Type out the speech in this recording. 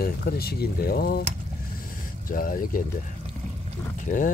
그런 시기인데요. 자, 여기 이제 이렇게.